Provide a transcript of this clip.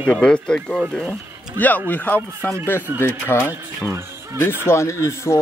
The birthday card, yeah? Yeah, we have some birthday cards. This one is